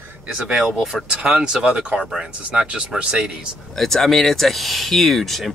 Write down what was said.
Is available for tons of other car brands. It's not just Mercedes. It's, I mean, it's a huge